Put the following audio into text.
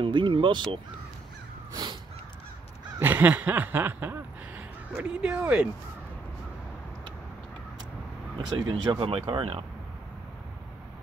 Lean muscle. What are you doing? Looks like he's gonna jump on my car now.